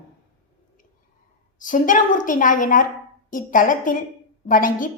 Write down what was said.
சுந்தரமூர்த்தி நாயனார் இத்தலத்தில் வணங்கி